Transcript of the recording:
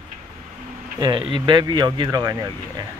예, 이 map이 여기 들어가 있네요, 여기. 예.